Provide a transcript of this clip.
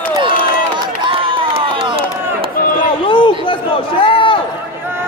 Let's go, Luke! Let's go, Shell!